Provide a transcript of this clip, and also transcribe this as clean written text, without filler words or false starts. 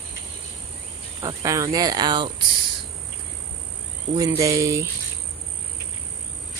I found that out when they